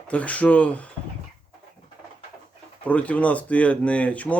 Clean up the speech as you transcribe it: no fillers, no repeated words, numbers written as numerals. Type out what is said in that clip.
Так що проти нас стоять не чмо.